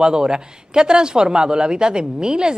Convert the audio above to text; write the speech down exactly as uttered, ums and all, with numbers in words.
Innovadora que ha transformado la vida de miles.